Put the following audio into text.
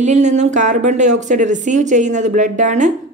സെല്ലിൽ നിന്നും carbon dye oxide receive ചെയ്യുന്നത് ബ്ലഡാണ്.